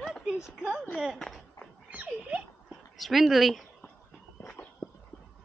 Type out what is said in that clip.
Ich komme. Schwindelig.